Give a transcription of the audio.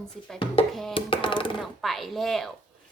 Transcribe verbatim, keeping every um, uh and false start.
สิไปผูกแขนเขาพี่น้องไปแล้ว